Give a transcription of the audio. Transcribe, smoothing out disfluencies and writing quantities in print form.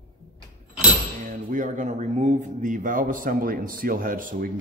And we are going to remove the valve assembly and seal head so we can